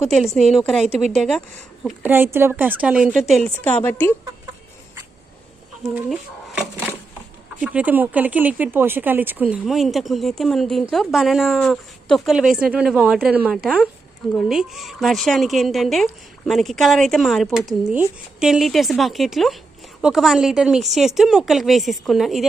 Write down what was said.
తెలుసు, నేను ఒక రైతు బిడ్డగా రైతుల కష్టాలు ఏంటో తెలుసు కాబట్టి. ఇదిగోండి, ఇప్పుడైతే మొక్కలకి లిక్విడ్ పోషకాలు ఇచ్చుకున్నాము. ఇంతకుముందు అయితే మనం దీంట్లో బనానా తొక్కలు వేసినటువంటి వాటర్ అనమాట. ఇదిగోండి, వర్షానికి ఏంటంటే మనకి కలర్ అయితే మారిపోతుంది. 10 లీటర్స్ బకెట్లో ఒక 1 లీటర్ మిక్స్ చేస్తూ మొక్కలకు వేసేసుకున్నాను. ఇదే.